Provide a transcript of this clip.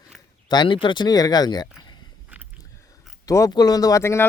தண்ணி பிரச்சனையும் இருக்காதுங்க. தோப்புக்குள் வந்து பார்த்திங்கன்னா.